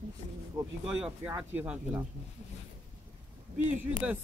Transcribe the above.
狗皮膏药啪贴上去了，必须在。